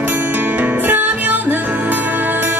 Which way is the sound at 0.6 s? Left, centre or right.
Right.